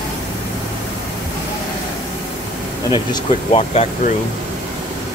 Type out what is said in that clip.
And I just quick walk back through.